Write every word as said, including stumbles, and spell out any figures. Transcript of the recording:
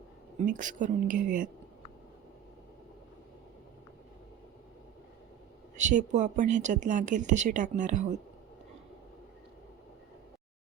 Mix करून घेऊयात. शेपू आपण ह्याच्यात लागेल तसे टाकणार आहोत.